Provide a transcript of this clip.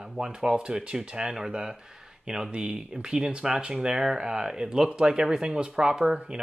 112 to a 210, or the, you know, the impedance matching there. It looked like everything was proper.